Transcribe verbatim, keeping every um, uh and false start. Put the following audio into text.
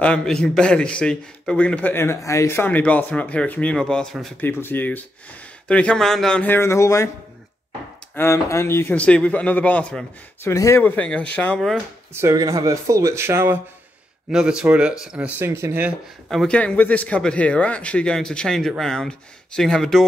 Um, you can barely see, but we're gonna put in a family bathroom up here, a communal bathroom for people to use. Then we come round down here in the hallway, um, and you can see we've got another bathroom. So in here we're putting a shower, so we're gonna have a full width shower, another toilet and a sink in here. And we're getting, with this cupboard here, we're actually going to change it round so you can have a door.